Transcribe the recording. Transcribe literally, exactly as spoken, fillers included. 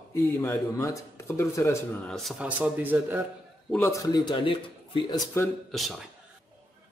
اي معلومات تقدروا تراسلونا على الصفحة صاد دي زد ار ولا تخليو تعليق في أسفل الشرح.